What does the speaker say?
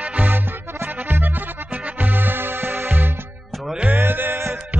No le des.